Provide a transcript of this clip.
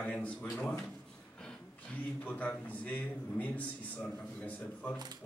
Clarens Renois, ki totalize 1687 vòt.